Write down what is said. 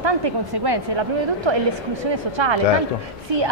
Tante conseguenze, la prima di tutto è l'esclusione sociale. Certo. Si